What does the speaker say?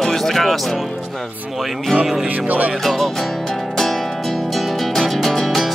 Здравствуй, мой милый, мой дом.